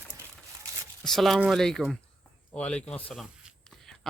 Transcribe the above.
আসসালামু আলাইকুম। ওয়ালাইকুম আসসালাম।